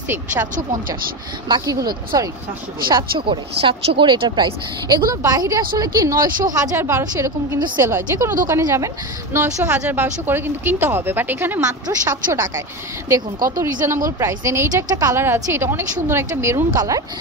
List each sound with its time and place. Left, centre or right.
1.5 s a woman's voice: right
2.9 s a woman's voice: right
6.8 s a woman's voice: right
11.6 s a woman's voice: right
15.1 s a woman's voice: right